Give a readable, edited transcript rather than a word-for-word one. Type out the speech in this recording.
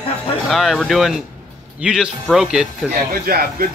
All right, we're doing. You just broke it. Because Yeah, good job. Good.